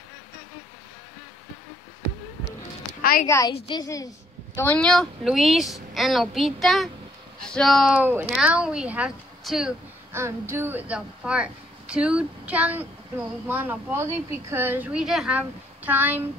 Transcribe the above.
Hi guys, this is Toño, Luis, and Lupita. So now we have to do the part 2 challenge Monopoly because we didn't have time.